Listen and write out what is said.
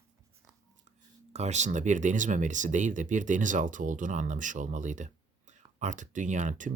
Karşısında bir deniz memelisi değil de bir denizaltı olduğunu anlamış olmalıydı. Artık dünyanın tüm